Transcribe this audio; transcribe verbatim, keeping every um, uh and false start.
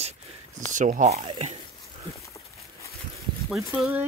It's so hot. My foot.